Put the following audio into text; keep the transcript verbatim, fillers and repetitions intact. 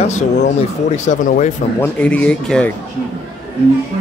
So we're only forty-seven away from one eighty-eight K.